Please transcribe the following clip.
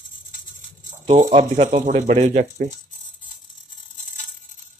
तो अब दिखाता हूँ थोड़े बड़े ऑब्जेक्ट पे।